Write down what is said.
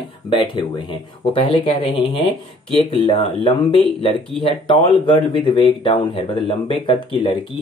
बैठे हुए हैं। वो पहले कह रहे हैं कि एक लंबी लड़की है, tall girl with way down hair, मतलब लंबे कद की लड़की।